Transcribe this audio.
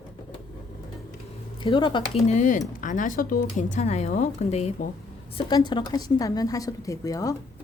되돌아박기는 안 하셔도 괜찮아요. 근데 뭐 습관처럼 하신다면 하셔도 되고요.